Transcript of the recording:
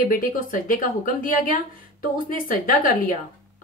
बेटे को सजदे का हुक्म दिया गया तो उसने सजदा कर लिया।